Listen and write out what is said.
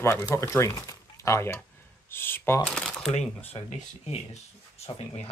Right, we've got a drink. Ah, yeah. Sparkling. So this is something we